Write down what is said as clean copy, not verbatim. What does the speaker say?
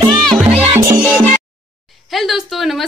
Hello दोस्तों, नमस्कार।